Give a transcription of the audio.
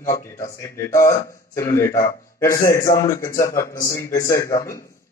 Of data, same data or similar data. Let's say example, you can say for clustering based example.